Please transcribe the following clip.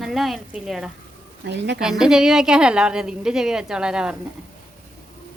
നല്ല മയിൽപ്പീലിയാടാ. മയിലിന്റെ എന്റെ ചെവി വെക്കാനല്ല പറഞ്ഞത്, നിന്റെ ചെവി വെച്ചോളാനാ പറഞ്ഞത്.